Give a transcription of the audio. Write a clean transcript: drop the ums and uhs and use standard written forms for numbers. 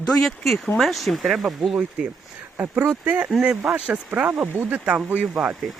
До яких меж їм треба було йти. Проте не ваша справа буде там воювати.